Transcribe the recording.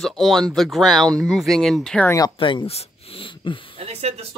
On the ground, moving and tearing up things. And they said the